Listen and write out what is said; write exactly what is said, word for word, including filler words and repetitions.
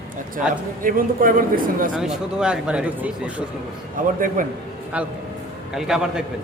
আচ্ছা, আপনি এই পর্যন্ত কয়বার দেখছেন রাজকুমার? আমি শুধু একবারই দেখছি, পরশু। আবার দেখবেন? কালকে। কালকে আবার দেখবেন।